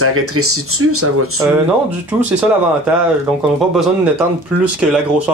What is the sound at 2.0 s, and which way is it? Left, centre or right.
Speech, centre.